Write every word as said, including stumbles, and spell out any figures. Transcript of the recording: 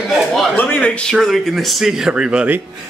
Let me make sure that we can see everybody.